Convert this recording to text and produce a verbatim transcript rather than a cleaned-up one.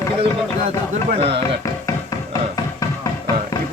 ఆ, ఆ, ఆ. ఇప్పుడు.